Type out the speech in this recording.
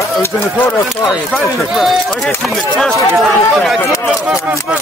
It was in the throat. Oh, sorry. Right in the throat. I hit you in the chest.